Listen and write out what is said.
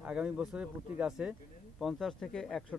আগামী বছরে প্রতি গাছে 50 থেকে 100।